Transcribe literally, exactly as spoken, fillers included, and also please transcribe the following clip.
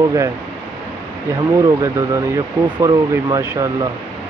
हो गए, ये हमूर हो गए दो दाने, ये कोफर हो गई माशाअल्लाह।